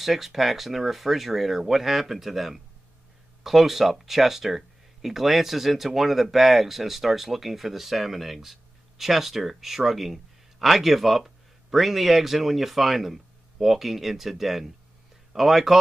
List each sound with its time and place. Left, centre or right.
0.0 s speech: centre